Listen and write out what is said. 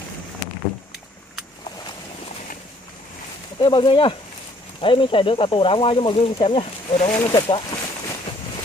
Ok mọi người nhá. Đấy, mình sẽ đưa cả tổ ra ngoài cho mọi người xem nhá. Ở trong này nó chật quá.